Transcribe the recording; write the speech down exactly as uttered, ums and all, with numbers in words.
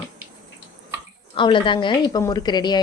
அவ்வளோதாங்க, இப்போ முறுக்கு ரெடி.